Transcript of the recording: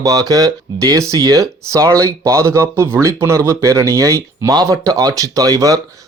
தேசிய சாலை பாதுகாப்பு விழிப்புணர்வு பேரணியை மாவட்ட ஆட்சித்தலைவர்